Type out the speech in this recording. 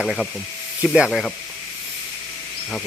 เลยครับผม คลิปแรกเลยครับ ครับ